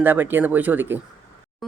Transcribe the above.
എന്താ പറ്റിയെന്ന് പോയി ചോദിക്കും.